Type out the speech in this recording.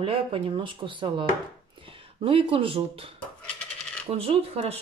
Добавляю понемножку в салат. Ну и кунжут. Кунжут хорошо.